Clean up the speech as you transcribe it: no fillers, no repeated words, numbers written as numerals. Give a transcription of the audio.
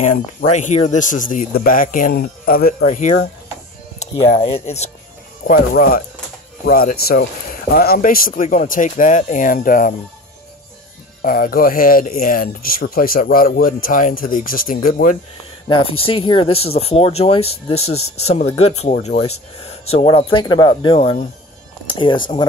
And right here, this is the back end of it right here. Yeah, it's quite a rotted. So I'm basically going to take that and go ahead and just replace that rotted wood and tie into the existing good wood. Now, if you see here, this is the floor joist. This is some of the good floor joist. So what I'm thinking about doing is I'm going